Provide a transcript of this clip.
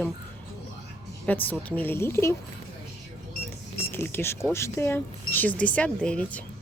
500 мл. Скільки ж коштує? 69.